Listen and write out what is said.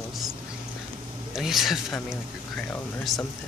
I need to find me like a crown or something.